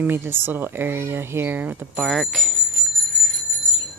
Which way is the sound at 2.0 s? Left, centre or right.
Centre.